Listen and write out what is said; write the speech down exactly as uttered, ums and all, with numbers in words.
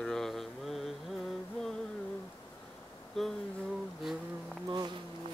I may have my own,